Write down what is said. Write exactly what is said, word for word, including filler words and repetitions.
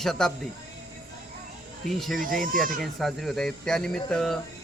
शताब्दी तीनशेवी जयंती या ठिकाणी साजरी होत आहे. त्यानिमित्त.